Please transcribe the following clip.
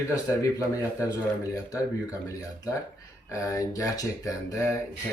Dostlar, Whipple ameliyatlar zor ameliyatlar, büyük ameliyatlar. Gerçekten de.